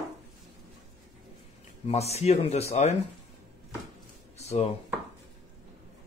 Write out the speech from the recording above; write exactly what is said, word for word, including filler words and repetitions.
Massieren das ein. So.